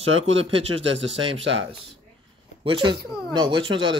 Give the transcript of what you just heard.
Circle the pictures that's the same size. Which ones? No, which ones are the